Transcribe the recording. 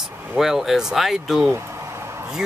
Well as I do, you.